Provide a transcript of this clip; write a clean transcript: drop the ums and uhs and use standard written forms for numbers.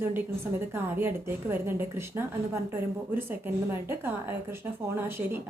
കൊണ്ടിരിക്കുന്ന സമയത്ത് കാവ്യ അടുത്തേക്ക് വരുന്നുണ്ട്. കൃഷ്ണ എന്ന് പറഞ്ഞിട്ട് വരുമ്പോൾ ഒരു സെക്കൻഡ് പറഞ്ഞിട്ട് കൃഷ്ണ ഫോൺ ആ ശരി.